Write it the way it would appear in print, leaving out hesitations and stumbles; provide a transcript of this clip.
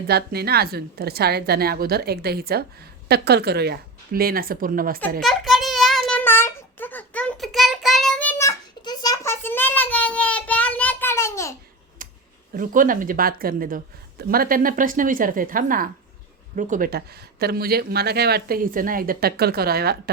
जात नाही ना अजून, तर शाळेत जाण्या अगोदर एकदा हिचं टक्कल करूया, प्लेन असं पूर्ण वस्तारे. टक्कल करिए मैं मार, तुम टक्कल करोगे ना तो सब हंसने लगेंगे, प्यार नहीं करेंगे. रुको ना, म्हणजे बात करने दो. तर मला त्यांना प्रश्न विचारते, थांब ना, रुको बेटा. तर मला काय वाटतं, हिचं ना एकदा टक्कल करावा.